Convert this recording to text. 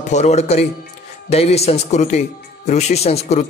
Forward કરી દૈવી સંસ્કૃતિ, ઋષિ સંસ્કૃતિ.